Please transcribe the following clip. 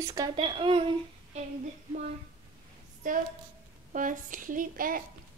Just got that on and my stuff where I sleep at.